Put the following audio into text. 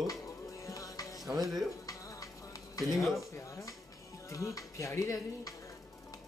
समझ रहे हो? Feeling low. प्यारा, इतनी प्यारी लग रही।